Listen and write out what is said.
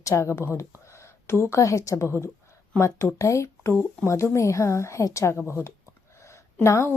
ಹೆಚ್ಚಾಗಬಹುದು, ತೂಕ ಹೆಚ್ಚಬಹುದು ಮತ್ತು ಟೈಪ್ 2 ಮಧುಮೇಹ ಹೆಚ್ಚಾಗಬಹುದು. ನಾವು.